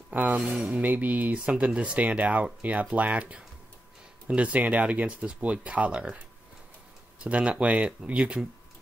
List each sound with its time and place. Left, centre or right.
0.1 s speech: right
7.2 s speech: centre